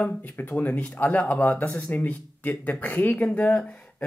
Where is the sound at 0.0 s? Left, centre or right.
Left.